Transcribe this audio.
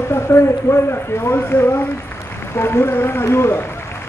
Estas tres escuelas que hoy se van con una gran ayuda.